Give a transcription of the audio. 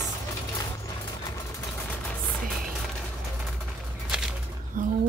Let's see. Oh.